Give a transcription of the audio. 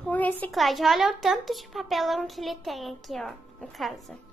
Com reciclagem. Olha o tanto de papelão que ele tem aqui, ó, em casa.